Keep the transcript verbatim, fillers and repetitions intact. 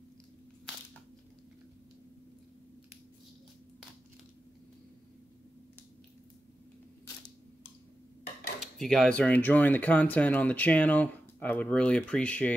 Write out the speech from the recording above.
If you guys are enjoying the content on the channel, I would really appreciate